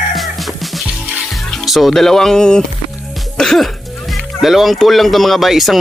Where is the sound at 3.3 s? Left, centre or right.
Centre.